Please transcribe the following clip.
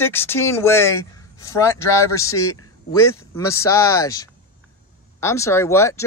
16-way front driver's seat with massage. I'm sorry, what?